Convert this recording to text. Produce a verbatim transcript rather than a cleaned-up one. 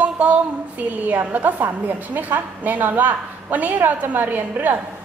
วงกลม สี่เหลี่ยม แล้วก็สามเหลี่ยมใช่ไหมคะ แน่นอนว่าวันนี้เราจะมาเรียนเรื่อง